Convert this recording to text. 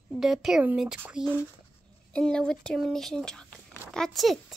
The Pyramid Queen in love with Termination Chalk. That's it.